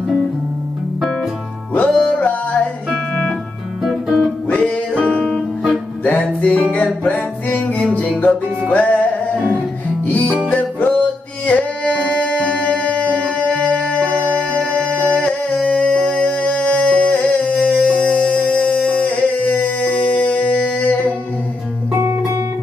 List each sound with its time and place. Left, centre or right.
1.9 s music: centre
2.1 s music: left
3.8 s guitar: centre
4.5 s music: left